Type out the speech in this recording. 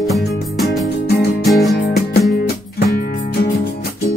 (no speech)